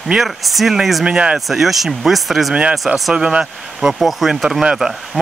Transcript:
Мир сильно изменяется и очень быстро изменяется, особенно в эпоху интернета.